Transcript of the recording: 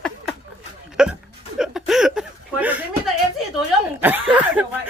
ข่อยก็สิมีแต่ FC ตัวยงตัวว่า